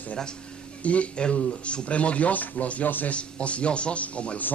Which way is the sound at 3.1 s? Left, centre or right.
Left.